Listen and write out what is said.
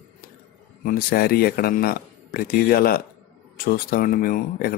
మన శారీ ఎక్కడన్నా ప్రతిదీ అలా చూస్తామండి మేము. ఎక్కడ.